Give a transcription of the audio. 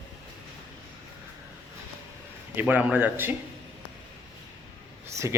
এবার আমরা যাচ্ছি সেকেন্ড।